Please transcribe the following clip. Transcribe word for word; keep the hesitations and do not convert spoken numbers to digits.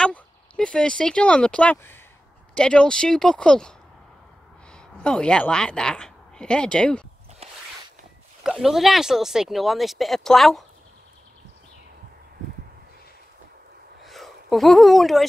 My first signal on the plough. Dead old shoe buckle. Oh yeah, I like that. Yeah, I do. Got another nice little signal on this bit of plough. Ooh, I wonder what